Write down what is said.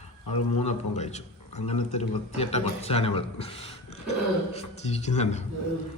അവൾ മൂന്നപ്പം കഴിച്ചു. അങ്ങനത്തെ ഒരു വൃത്തികെട്ട കൊച്ചാണ് ഇവൾ. ജീവിക്കുന്നുണ്ടോ?